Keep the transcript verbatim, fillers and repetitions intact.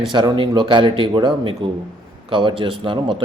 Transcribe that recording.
Surrounding locality కూడా మీకు cover చేస్తున్నాను మొత్తం.